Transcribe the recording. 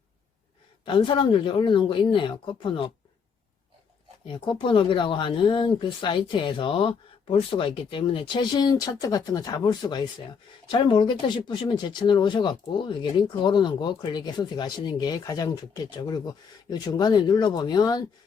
다른 사람들도 올려놓은 거 있네요. 코프놉. 예, 코프놉이라고 하는 그 사이트에서 볼 수가 있기 때문에 최신 차트 같은 거 다 볼 수가 있어요. 잘 모르겠다 싶으시면 제 채널 오셔갖고 여기 링크 걸어놓은 거 클릭해서 들어가시는 게 가장 좋겠죠. 그리고 이 중간에 눌러보면